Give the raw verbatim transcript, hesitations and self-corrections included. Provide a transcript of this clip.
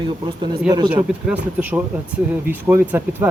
Його просто не збережемо. Я хочу підкреслити, що е, це військові це підтвердили.